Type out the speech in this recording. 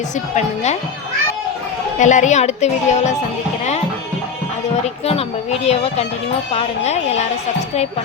Visit பண்ணுங்கள். எல்லாரையும் அடுத்த வீடியோவில் சந்திக்கிறேன். அது வரைக்கும் நம்ம வீடியோவை கண்டினியூவாக பாருங்கள். எல்லோரும் சப்ஸ்கிரைப்.